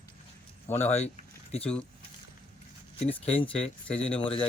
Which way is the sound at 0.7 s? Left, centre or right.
Left.